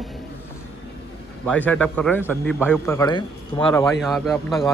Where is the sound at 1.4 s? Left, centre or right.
Centre.